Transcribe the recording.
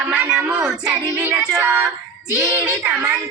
మనము చదివినచో జీవితమంతా.